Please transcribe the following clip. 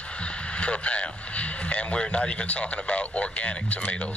Per pound. And we're not even talking about organic tomatoes.